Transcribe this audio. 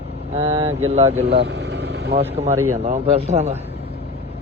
اے گلا گلا مشک ماری جاندا اوہ فلٹراں دا۔